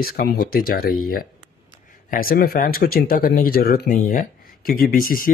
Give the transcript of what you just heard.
कम होते जा रही है। ऐसे में फैंस को चिंता करने की जरूरत नहीं है, क्योंकि बीसीसीआई।